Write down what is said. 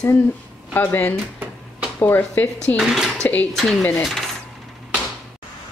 In oven for 15 to 18 minutes.